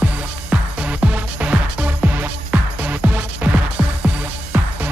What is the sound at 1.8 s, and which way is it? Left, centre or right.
Music, right.